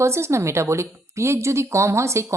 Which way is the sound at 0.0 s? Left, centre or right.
Right.